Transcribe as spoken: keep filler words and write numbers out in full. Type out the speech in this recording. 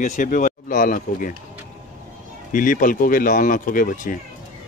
सेबे वाले लाल आंखों के हैं, पीली पलकों के लाल आंखों के बच्चे हैं।